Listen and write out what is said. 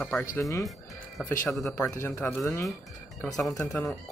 A parte do ninho, a fechada da porta de entrada do ninho, que elas estavam tentando.